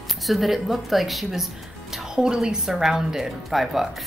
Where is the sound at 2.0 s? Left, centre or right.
Centre.